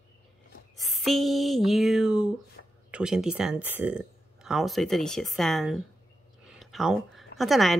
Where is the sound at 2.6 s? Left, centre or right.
Left.